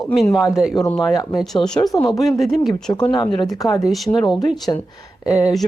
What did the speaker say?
minvalde yorumlar yapmaya çalışıyoruz ama bu yıl dediğim gibi çok önemli radikal değişimler olduğu için.